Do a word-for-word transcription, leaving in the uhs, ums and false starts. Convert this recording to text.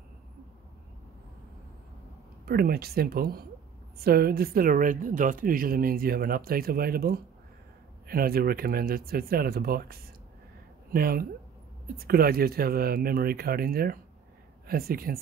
Pretty much simple. So this little red dot usually means you have an update available, and I do recommend it. So it's out of the box. Now, it's a good idea to have a memory card in there. As you can